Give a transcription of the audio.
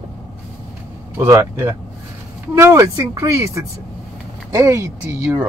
Was that? Yeah. No, it's increased. It's €80.